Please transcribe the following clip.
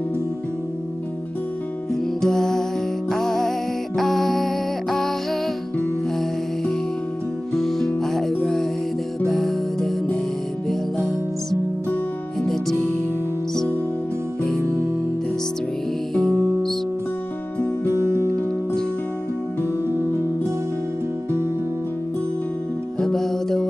And I write about the nebulas and the tears in the streams. About the